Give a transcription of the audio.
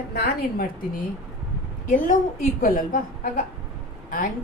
ನಾನೇನು ಮಾಡ್ತೀನಿ, ಎಲ್ಲವೂ ಈಕ್ವಲ್ ಅಲ್ವಾ? ಆಗ.